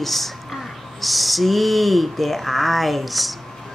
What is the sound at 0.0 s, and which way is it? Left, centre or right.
A woman's voice, centre.